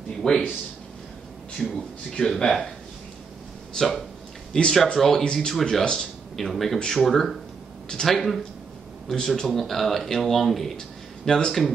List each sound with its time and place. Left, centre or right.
0.2 s speech: centre
1.6 s speech: centre
2.1 s speech: centre
3.7 s speech: centre
4.5 s speech: centre
4.9 s speech: centre
5.2 s speech: centre
5.5 s speech: centre
11.2 s speech: centre